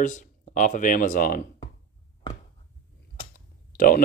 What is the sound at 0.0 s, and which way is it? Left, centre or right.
Speech, left.